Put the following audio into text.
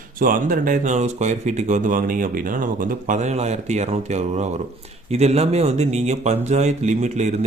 So அந்த 2400 square ஃபீட்டுக்கு வந்து வாங்கினீங்க அப்படின்னா நமக்கு வந்து 17,260 ரூபா வரும். இது எல்லாமே வந்து நீங்கள் பஞ்சாயத்து லிமிட்டில் இருந்து.